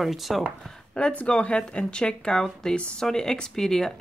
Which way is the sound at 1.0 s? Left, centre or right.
Centre.